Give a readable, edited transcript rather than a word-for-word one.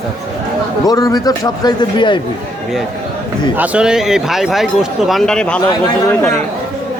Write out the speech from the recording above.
গরুর ভিতর সবচাইতে ভিআইপি। আসলে এই ভাই ভাই গোস্ত ভান্ডারে ভালো গোস্ত করে।